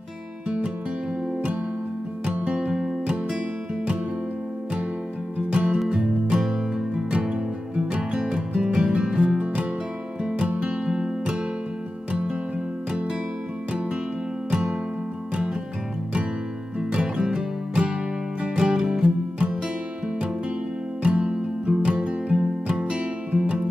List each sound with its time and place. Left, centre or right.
2.2 s music: right
2.7 s music: centre
5.5 s music: right
14.5 s music: right
16.9 s music: right
19.0 s music: right
21.0 s music: right